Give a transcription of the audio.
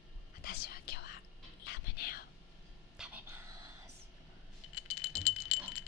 私は今日はラムネを食べます。